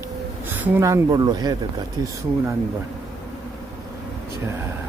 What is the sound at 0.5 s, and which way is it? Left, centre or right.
Speech, centre.